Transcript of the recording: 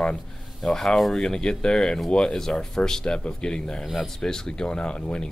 On how are we going to get there and what is our first step of getting there, and that's basically going out and winning.